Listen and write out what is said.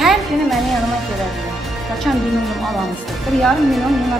Har kuni meni yanıma keladilar. Qachon binomni olamiz deb. 1,5 million.